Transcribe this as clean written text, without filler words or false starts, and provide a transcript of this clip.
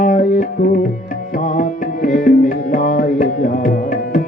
तू साथ में मिलाए जा।